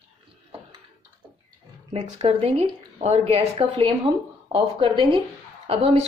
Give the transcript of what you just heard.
Mix कर देंगे और गैस का फ्लेम हम ऑफ कर देंगे। अब हम